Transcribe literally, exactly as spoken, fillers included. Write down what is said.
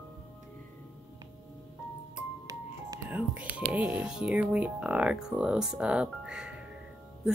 Okay, here we are close up. The